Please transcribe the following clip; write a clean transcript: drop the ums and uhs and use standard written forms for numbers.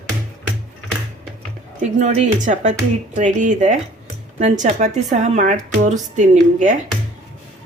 ಈಗ ನೋಡಿ, ಇಲ್ಲಿ ಚಪಾತಿ ಹಿಟ್ಟು ರೆಡಿ ಇದೆ. ನಾನು ಚಪಾತಿ ಸಹ ಮಾಡಿ ತೋರಿಸ್ತೀನಿ ನಿಮಗೆ.